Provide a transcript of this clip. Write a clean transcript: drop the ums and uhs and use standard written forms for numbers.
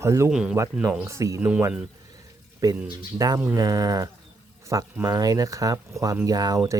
พ่อลุ่งวัดหนองสีนวล เป็นด้ามงา ฝักไม้นะครับ ความยาวจะ